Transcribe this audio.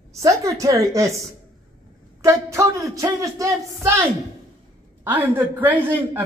Secretary is. I told you to change this damn sign. I am the grazing.